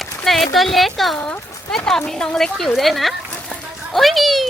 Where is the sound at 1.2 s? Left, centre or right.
Centre.